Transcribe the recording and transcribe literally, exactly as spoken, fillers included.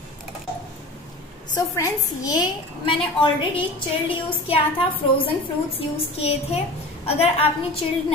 सो friends, ये मैंने already chilled use किया था, frozen fruits use किए थे। अगर आपने चिल्ड